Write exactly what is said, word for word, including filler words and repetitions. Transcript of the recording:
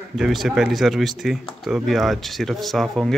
जब इससे पहली सर्विस थी तो अभी आज सिर्फ साफ़ होंगे।